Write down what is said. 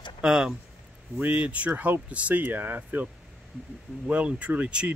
We had sure hoped to see you. I feel well and truly cheated.